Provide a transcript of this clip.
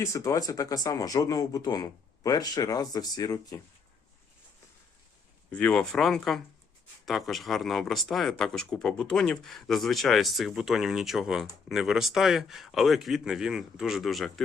І ситуація така сама, жодного бутону. Перший раз за всі роки. Віла Франка також гарно обростає, також купа бутонів. Зазвичай з цих бутонів нічого не виростає, але квітне він дуже-дуже активно.